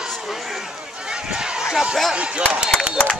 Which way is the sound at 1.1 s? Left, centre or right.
Centre.